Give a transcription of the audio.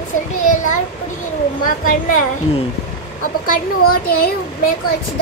சொல்லிட்டு எல்லாரும் பிடிக்கிடுவோமா கண்ணை. அப்போ கண்ணு ஓட்டையாகி மேக்க வச்சு.